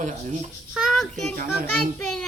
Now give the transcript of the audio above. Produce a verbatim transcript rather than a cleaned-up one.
พ่อเขียนก็ใกล้เป็น